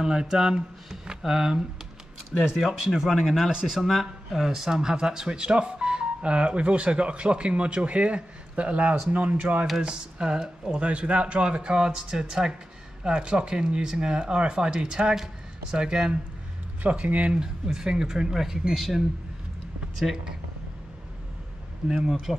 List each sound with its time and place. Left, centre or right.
0.0 s speech: centre; by 9.7 s right
9.8 s speech: right
10.8 s speech: right
11.7 s speech: centre
16.9 s speech: right
17.4 s speech: centre
21.8 s speech: centre